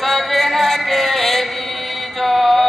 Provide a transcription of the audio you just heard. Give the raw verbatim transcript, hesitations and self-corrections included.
सजन के दीजो।